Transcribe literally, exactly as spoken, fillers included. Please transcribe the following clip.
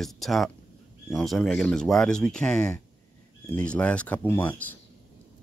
The top. You know what I'm saying? We gotta get them as wide as we can in these last couple months.